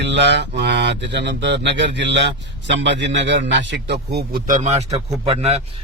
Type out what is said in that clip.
जिल्हा, त्याच्यानंतर नगर जिल्हा, संभाजीनगर, नाशिक तर खूप, उत्तर महाराष्ट्र खूप पडणार.